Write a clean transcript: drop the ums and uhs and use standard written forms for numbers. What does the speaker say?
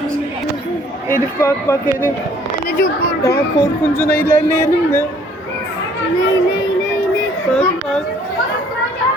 Elif bak bak Elif. Anne çok korkuyorum. Daha korkuncuna ilerleyelim mi? Ne? Bak bak.